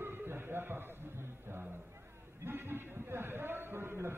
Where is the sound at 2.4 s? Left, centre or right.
Right.